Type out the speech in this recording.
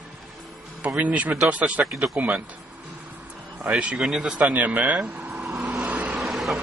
Powinniśmy dostać taki dokument. A jeśli go nie dostaniemy, to